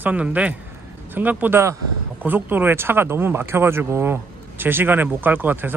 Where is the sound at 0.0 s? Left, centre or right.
Centre.